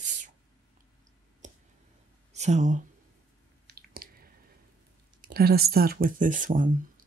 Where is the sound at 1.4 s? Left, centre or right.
Right.